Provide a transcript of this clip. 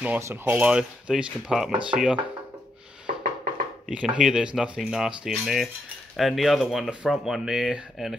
Nice and hollow. These compartments here, you can hear there's nothing nasty in there. And the other one, the front one there, and a